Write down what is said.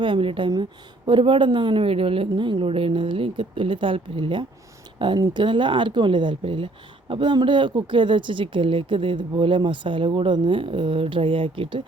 Family time ഒരുപാടൊന്നും അങ്ങനെ വീഡിയോയിലൊന്നും include ചെയ്യുന്നതിൽ എനിക്ക് വലിയ താല്പര്യമില്ല. എനിക്ക് നല്ല ആർക്കും വലിയ താല്പര്യമില്ല. അപ്പോൾ നമ്മുടെ കുക്ക് ചെയ്ത് വെച്ച ചിക്കനിലേക്ക് ഇതുപോലെ മസാല കൂടെ ഒന്ന് ഡ്രൈ ആക്കിയിട്ട്.